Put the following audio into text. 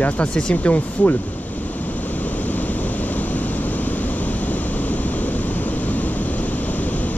De asta se simte un fulg.